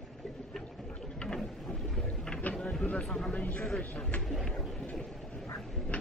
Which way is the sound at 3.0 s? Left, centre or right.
Centre.